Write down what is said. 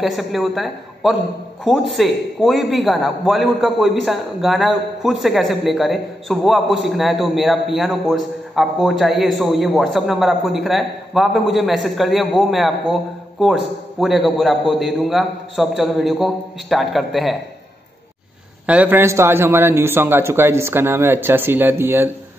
कैसे प्ले होता है और खुद से कोई भी गाना, बॉलीवुड का कोई भी गाना खुद से कैसे प्ले करें, सो वो आपको सीखना है। तो मेरा पियानो कोर्स आपको चाहिए, सो ये व्हाट्सअप नंबर आपको दिख रहा है, वहाँ पे मुझे मैसेज कर दिया, वो मैं आपको कोर्स पूरे का पूरा आपको दे दूंगा। सो अब चलो वीडियो को स्टार्ट करते हैं। हेलो फ्रेंड्स, तो आज हमारा न्यू सॉन्ग आ चुका है जिसका नाम है अच्छा सिला दिया।